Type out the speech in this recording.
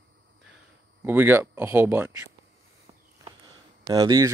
But we got a whole bunch. Now these